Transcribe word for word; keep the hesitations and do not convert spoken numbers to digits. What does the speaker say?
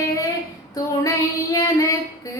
துணை எனக்கு.